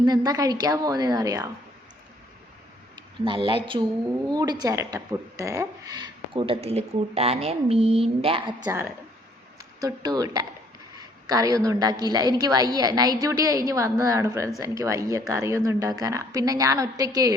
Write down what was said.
ഇന്നെന്താ കഴിക്കാൻ പോകുന്നതെന്ന് അറിയാമോ? നല്ല ചൂട് ചിരട്ടപ്പുട്ട്, കൂട്ടത്തിൽ കൂട്ടാൻ മീനിന്റെ അച്ചാർ, തൊട്ട് കൂട്ടാൻ. കറിയൊന്നും ഉണ്ടാക്കിയില്ല, എനിക്ക് വയ്യ. നൈറ്റ് ഡ്യൂട്ടി കഴിഞ്ഞ് വന്നതാണ് ഫ്രണ്ട്സ്, എനിക്ക് വയ്യ കറിയൊന്നും ഉണ്ടാക്കാനാ. പിന്നെ ഞാൻ ഒറ്റയ്ക്കേ.